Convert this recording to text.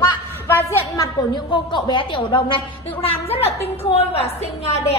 Và diện mặt của những cô cậu bé tiểu đồng này được làm rất là tinh khôi và xinh đẹp.